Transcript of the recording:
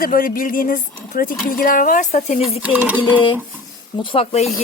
Böyle bildiğiniz pratik bilgiler varsa temizlikle ilgili, mutfakla ilgili.